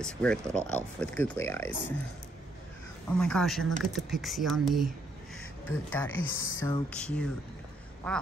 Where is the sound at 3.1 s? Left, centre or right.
Centre.